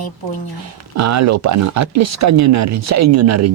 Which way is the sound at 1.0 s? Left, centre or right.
Right.